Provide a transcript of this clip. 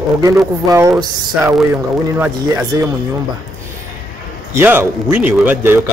Ogenda okuvaawo ssaawa eyo nga Winnie Nwagi ye azeeyo mu nnyumba? Ya, Winnie we bajjayo.